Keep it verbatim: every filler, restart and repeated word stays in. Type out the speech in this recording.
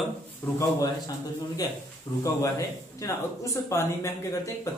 रुका हुआ है, शांत होने क्या रुका हुआ है, ठीक है ना। और उस पानी में हम क्या करते हैं,